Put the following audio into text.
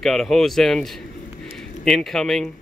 Got a hose end incoming.